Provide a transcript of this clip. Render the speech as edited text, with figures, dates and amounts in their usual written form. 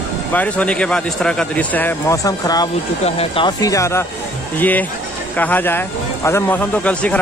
बारिश होने के बाद इस तरह का दृश्य है। मौसम ख़राब हो चुका है काफ़ी ज़्यादा, ये कहा जाए। असल मौसम तो कल से खराब।